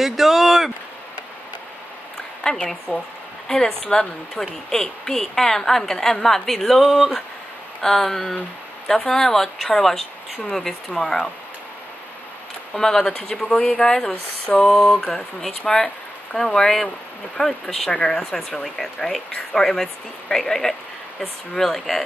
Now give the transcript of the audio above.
Big door. I'm getting full. It is 11:28 p.m. I'm gonna end my vlog. Definitely I will try to watch 2 movies tomorrow. Oh my god, the Dwaeji bulgogi, guys, it was so good from H Mart. I'm gonna worry, they probably put sugar, that's why it's really good, right? Or MSG, right? It's really good.